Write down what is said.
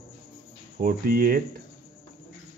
48।